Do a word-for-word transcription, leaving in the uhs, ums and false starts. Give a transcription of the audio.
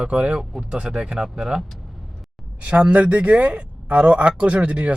করে উঠতেছে, দেখেন আপনারা। সামনের দিকে আরো আকর্ষণীয় জিনিস।